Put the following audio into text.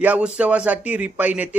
या उत्सवासाठी रिपाई नेते.